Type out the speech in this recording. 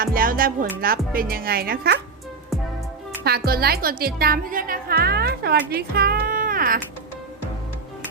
แล้วได้ผลลัพธ์เป็นยังไงนะคะ ฝากกดไลค์กดติดตามให้ด้วยนะคะ สวัสดีค่ะ